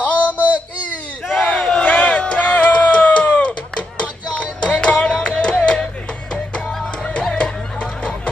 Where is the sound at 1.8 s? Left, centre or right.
Left.